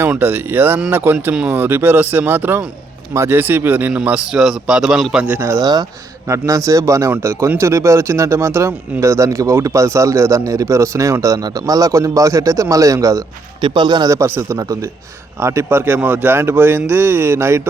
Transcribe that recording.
ఉంటుంది. ఏదన్నా కొంచెం రిపేర్ వస్తే మాత్రం మా జేసీబీ, నేను మస్తు పాత బండ్లకు పనిచేసిన కదా, నటినంతసేపు బాగానే ఉంటుంది. కొంచెం రిపేర్ వచ్చిందంటే మాత్రం ఇంకా దానికి 1-10 సార్లు దాన్ని రిపేర్ వస్తూనే ఉంటుంది అన్నట్టు. మళ్ళీ కొంచెం బాగా సెట్ అయితే మళ్ళీ ఏం కాదు. టిప్పర్లు కానీ అదే పరిస్థితి ఉన్నట్టుంది. ఆ టిప్పర్కి ఏమో జాయింట్ పోయింది నైట్.